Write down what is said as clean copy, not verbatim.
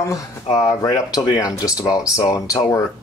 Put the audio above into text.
Right up till the end, just about. So until we're